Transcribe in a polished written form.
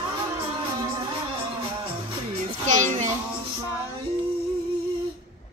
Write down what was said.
Please, It's getting please. ready.